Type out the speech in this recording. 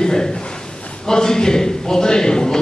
Così che potremo.